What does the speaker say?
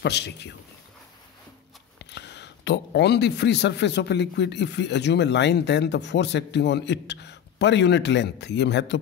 स्पर्शरेखीय होगी। तो on the free surface of a liquid if we assume a line then the force acting on it per unit length, ये महत्वपूर्ण।